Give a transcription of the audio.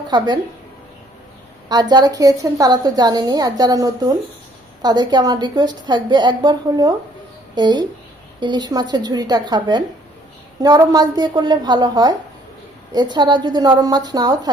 খাবেন। আর যারা খেয়েছেন তারা তো জানেনই, আর যারা নতুন তাদেরকে আমার রিকোয়েস্ট থাকবে একবার হলেও এই ইলিশ মাছের ঝুড়িটা খাবেন। নরম মাছ দিয়ে করলে ভালো হয়, এছাড়া যদি নরম মাছ নাও থাকে।